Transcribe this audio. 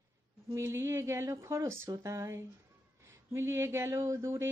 মিলিয়ে গেল খরস্রোতায়, মিলিয়ে গেল দূরে।